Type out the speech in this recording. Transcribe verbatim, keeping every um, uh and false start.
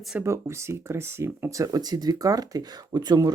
Себе у всій красі. Оце, оці дві карти у цьому.